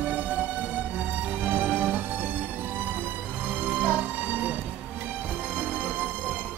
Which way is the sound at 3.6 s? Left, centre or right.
Right.